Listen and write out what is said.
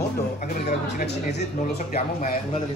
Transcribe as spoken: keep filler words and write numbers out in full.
Mondo, anche perché la cucina cinese non lo sappiamo, ma è una delle